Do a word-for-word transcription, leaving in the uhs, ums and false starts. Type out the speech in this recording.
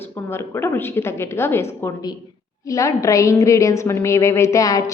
Spoon వరకు కూడా రుచికి తగ్గట్టుగా వేసుకోండి. ఇలా డ్రై ఇంగ్రీడియంట్స్ మనం ఏవేవైతే యాడ్.